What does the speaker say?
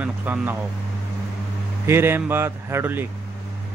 नुकसान ना हो। फिर अहम बात, हाइड्रोलिक।